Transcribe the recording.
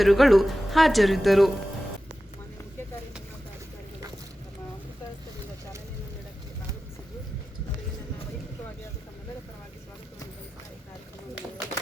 ಹಾಜರಿದ್ದರು. ಮಾನ್ಯ ಮುಖ್ಯ ಕಾರ್ಯನಿರ್ವಾಹಕ ಅಧಿಕಾರಿಗಳು ತಮ್ಮ ಅಮೃತಹಸ್ತದಿಂದ ಚಾಲನೆಯನ್ನು ನೀಡಕ್ಕೆ ಆಗಮಿಸಿದ್ದು, ಅವರಿಗೆ ನನ್ನ ವೈಯಕ್ತಿಕವಾಗಿ ಹಾಗೂ ತಮ್ಮೆಲ್ಲರ ಪರವಾಗಿ ಸ್ವಾಗತವನ್ನು ಬಯಸ್ತಾ ಈ ಕಾರ್ಯಕ್ರಮವನ್ನು.